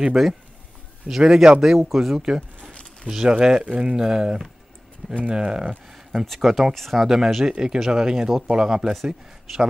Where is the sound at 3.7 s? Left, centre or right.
Right.